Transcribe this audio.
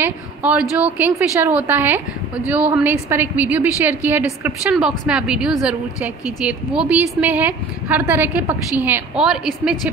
और जो किंगफिशर होता है, जो हमने इस पर एक वीडियो भी शेयर की है, डिस्क्रिप्शन बॉक्स में आप वीडियो ज़रूर चेक कीजिए, वो भी इसमें है। हर तरह के पक्षी हैं और इसमें।